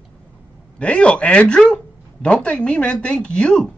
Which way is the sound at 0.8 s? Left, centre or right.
Centre.